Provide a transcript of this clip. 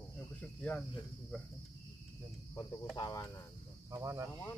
Ya kesugihan jadi juga. Kon tuku sawanan. Sawanan.